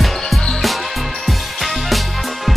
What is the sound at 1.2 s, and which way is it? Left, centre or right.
Music, centre.